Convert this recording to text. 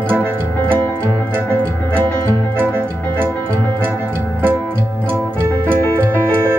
(no speech)